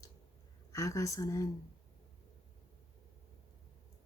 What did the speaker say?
아가서는.